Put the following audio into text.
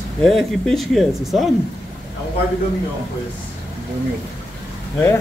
É, que peixe que é, você sabe? É um vibe domingão, pois. Dormiu. É?